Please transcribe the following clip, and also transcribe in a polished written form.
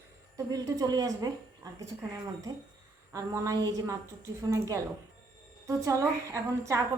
তো বিল্টু চলে আসবে আর কিছুক্ষণের মধ্যে। আর মনাই এই যে মাত্র টিউশনে গেল। তো চলো এখন চা।